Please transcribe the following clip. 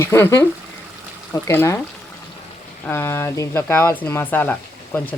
ఓకేనా? దీంట్లో కావాల్సిన మసాలా కొంచెం.